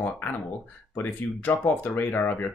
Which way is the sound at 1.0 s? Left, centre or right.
Left.